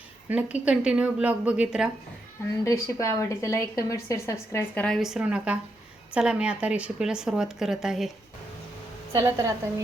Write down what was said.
नक्की continue blog बघित राहा आणि रेसिपी आवडली तर like, comment, share, subscribe करा विसरू नका. चला, मी आता रेसिपीला सुरुवात करत आहे. चला तर आता मी.